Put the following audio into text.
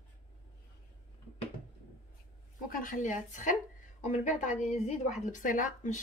وكنخليها تسخن، ومن بعد غادي نزيد واحد البصيله.